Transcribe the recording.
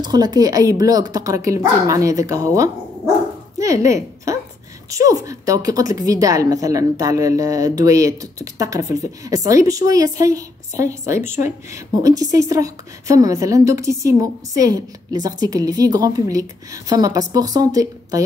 تدخل هكايا اي blog تقرا كلمتين معناها هذاك هو. لا لا، فهمت؟ تشوف تو كي قلت لك فيدال مثلا نتاع الدويات، تقرا في صعيب شوية، صحيح صحيح صعيب شوية، ما هو انت سايس روحك. فما مثلا Doctissimo ساهل، les articles اللي فيه grand public. فما Passeport Santé.